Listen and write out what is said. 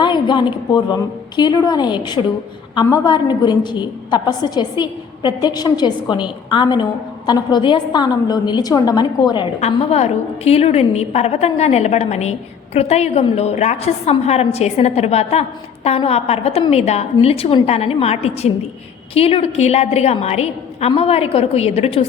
యుగానికి పూర్వం కీలుడు అనే యక్షుడు అమ్మవారిని గురించి తపస్సు చేసి ప్రత్యక్షం చేసుకొని ఆమెను తన హృదయ స్థానంలో నిలిచి ఉండమని కోరాడు. అమ్మవారు కీలుడిని పర్వతంగా నిలబడమని కృతయుగంలో రాక్షస సంహారం చేసిన తరువాత తాను ఆ పర్వతం మీద నిలిచి ఉంటానని మాటిచ్చింది. కీలుడు కీలాద్రిగా మారి అమ్మవారి కొరకు ఎదురు.